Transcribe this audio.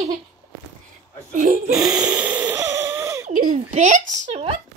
Bitch, what?